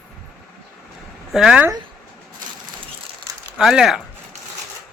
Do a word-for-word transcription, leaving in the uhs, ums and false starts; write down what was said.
હે? હાલે.